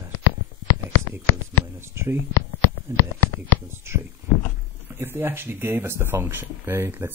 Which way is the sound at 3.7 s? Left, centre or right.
Right.